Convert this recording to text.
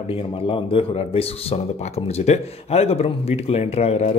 அப்படிங்கிற மாதிரிலாம் வந்து ஒரு அட்வைஸ் சொன்னதை பார்க்க முடிஞ்சுது. அதுக்கப்புறம் வீட்டுக்குள்ளே என்ட்ரு ஆகிறாரு.